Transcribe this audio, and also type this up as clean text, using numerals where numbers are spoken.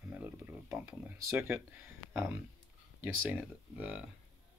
I made a little bit of a bump on the circuit. You're seeing that the